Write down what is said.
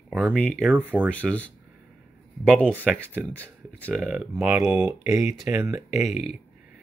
Army Air Force's bubble sextant. It's a model A10A.